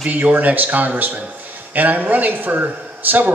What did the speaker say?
Be your next congressman. And I'm running for several